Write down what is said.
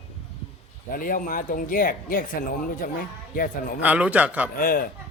แล้วเลี้ยวมาตรงแยกสนมรู้จักไหมแยกสนม รู้จักครับ เออ